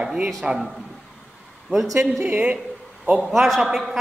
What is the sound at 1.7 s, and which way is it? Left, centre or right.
Speech, right.